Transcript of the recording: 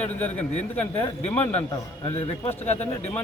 చేయడం జరిగింది. ఎందుకంటే డిమాండ్ అంటాం, అది రిక్వెస్ట్ కాదండి, డిమాండ్.